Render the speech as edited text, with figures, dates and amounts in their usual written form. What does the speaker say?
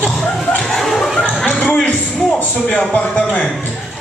Мудруєш знов собі апартаменти.